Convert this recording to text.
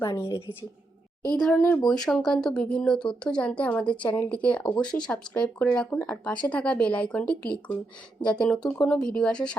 বানিয়ে রেখেছি। এই ধরনের বই সংক্রান্ত বিভিন্ন তথ্য জানতে আমাদের চ্যানেলটিকে অবশ্যই সাবস্ক্রাইব করে রাখুন আর পাশে থাকা বেল আইকনটি ক্লিক করুন, যাতে নতুন কোনো ভিডিও আসার।